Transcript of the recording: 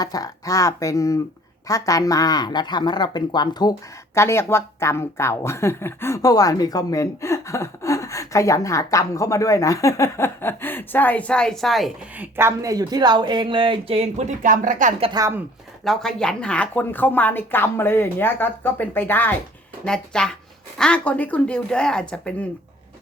ถ้าการมาแล้วทำให้เราเป็นความทุกข์ก็เรียกว่ากรรมเก่า เมื่อวานมีคอมเมนต์ ขยันหากรรมเข้ามาด้วยนะ ใช่ใช่ใช่กรรมเนี่ยอยู่ที่เราเองเลยจริงพฤติกรรมและการกระทำเราขยันหาคนเข้ามาในกรรมอะไรอย่างเงี้ยก็เป็นไปได้นะจ๊ะคนที่คุณดิวด้วยอาจจะเป็น